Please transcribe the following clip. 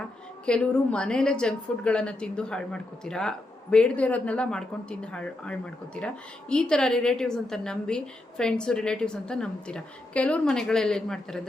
ಕೆಲವರು ಮನೇಲೇ ಜಂಕ್ ಫುಡ್ಗಳನ್ನು ತಿಂದು ಹಾಳು ಮಾಡ್ಕೋತೀರಾ, ಬೇಡದೇ ಇರೋದನ್ನೆಲ್ಲ ಮಾಡ್ಕೊಂಡು ತಿಂದು ಹಾಳು ಮಾಡ್ಕೋತೀರಾ. ಈ ಥರ ರಿಲೇಟಿವ್ಸ್ ಅಂತ ನಂಬಿ, ಫ್ರೆಂಡ್ಸು ರಿಲೇಟಿವ್ಸ್ ಅಂತ ನಂಬ್ತೀರಾ. ಕೆಲವ್ರ ಮನೆಗಳಲ್ಲಿ ಏನು ಮಾಡ್ತಾರೆ ಅಂದರೆ.